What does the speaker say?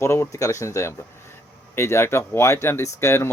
পরবর্তী কালেকশন যাই আমরা। এই যে একটা হোয়াইট অ্যান্ড স্কাইয়ের।